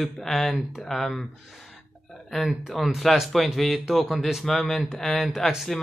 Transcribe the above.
And on Flashpoint where you talk on this moment, and actually.